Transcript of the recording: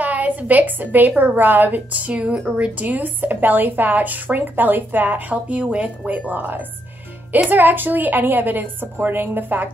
Guys, Vicks VapoRub to reduce belly fat, shrink belly fat, help you with weight loss. Is there actually any evidence supporting the fact